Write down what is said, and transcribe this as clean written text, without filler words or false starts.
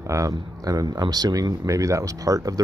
And I'm assuming maybe that was part of the